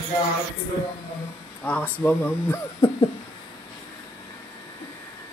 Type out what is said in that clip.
Angas ba, ma'am?